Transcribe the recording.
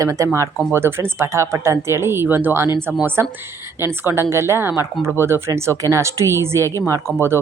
ಮತ್ತೆ ಮಾಡ್ಕೊಬೋದು ಫ್ರೆಂಡ್ಸ್. ಪಟಾಪಟ ಅಂತೇಳಿ ಈ ಒಂದು ಆನಿಯನ್ ಸಮೋಸ ನೆನೆಸ್ಕೊಂಡಂಗೆಲ್ಲ ಮಾಡ್ಕೊಂಬಿಡ್ಬೋದು ಫ್ರೆಂಡ್ಸ್, ಓಕೆನಾ? ಅಷ್ಟು ಈಸಿಯಾಗಿ ಮಾಡ್ಕೊಬೋದು.